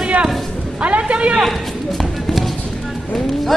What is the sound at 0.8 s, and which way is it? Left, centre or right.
Speech, right.